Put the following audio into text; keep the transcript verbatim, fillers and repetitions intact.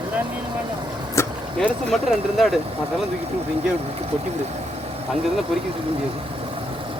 பெருசு மட்டும் ரெண்டு இருந்தா எடு, மற்றெல்லாம் தூக்கிட்டு விட்டு இங்கே விட்டு கொட்டி விடு. அங்கே இருந்தால் பொறுக்கி இருக்க முடியாது.